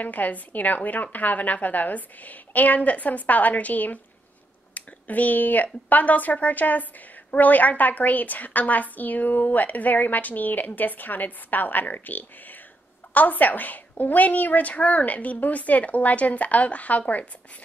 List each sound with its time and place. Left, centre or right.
0.0 s speech: left